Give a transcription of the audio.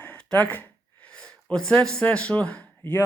Так, оце все, що я.